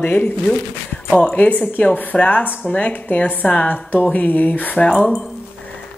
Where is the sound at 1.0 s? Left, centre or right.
Centre.